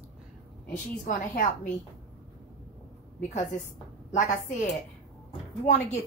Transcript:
And she's going to help me because it's, like I said, you want to get